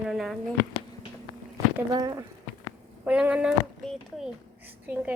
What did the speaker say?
Ano natin. Diba? Walang ano dito eh. String.